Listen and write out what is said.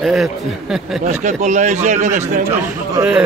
Evet. Başka kollayıcı arkadaşlarımız. Evet.